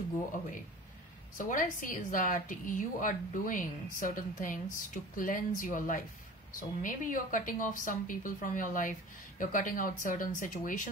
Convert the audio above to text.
Go away. So what I see is that you are doing certain things to cleanse your life. So maybe you're cutting off some people from your life, you're cutting out certain situations.